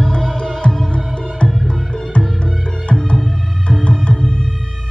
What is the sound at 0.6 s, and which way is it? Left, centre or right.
Music, left.